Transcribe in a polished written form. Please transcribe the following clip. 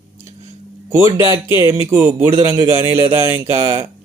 కోడి డాక్కే మీకు బూడిద రంగు కానీ లేదా ఇంకా